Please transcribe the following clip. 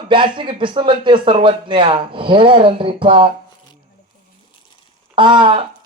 ಬ್ಯಾಸಿಗೆ ಬಿಸಿಲಂತೆ ಸರ್ವಜ್ಞ. ಹೇಳ್ಯಾರಲ್ರಿಪ್ಪ. ಆ.